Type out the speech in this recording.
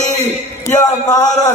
या महाराष्ट्र.